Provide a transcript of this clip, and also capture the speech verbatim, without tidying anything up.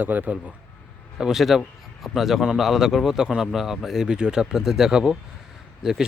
করে ফেলবো। এবং সেটা আপনার যখন আমরা আলাদা করব তখন আমরা আপনার এই ভিডিওটা আপনাদের দেখাবো যে।